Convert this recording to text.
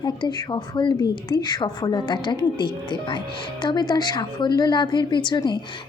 একটা সফল ব্যক্তির সফলতাটাকে দেখতে পায়। তবে তার সাফল্য লাভের পেছনে।